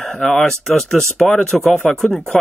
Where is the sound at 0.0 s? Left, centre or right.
Centre.